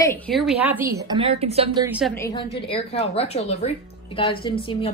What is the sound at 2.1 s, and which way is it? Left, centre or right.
A woman's voice, centre.